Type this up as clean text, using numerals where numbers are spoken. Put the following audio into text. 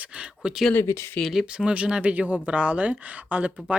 Хотіли від Philips, ми вже навіть його брали, але побачили.